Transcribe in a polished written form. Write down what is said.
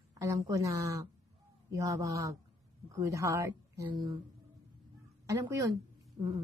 Alam ko na you have a good heart and alam ko yun.